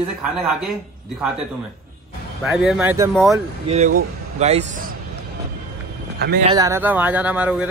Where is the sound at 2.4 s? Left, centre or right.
Centre.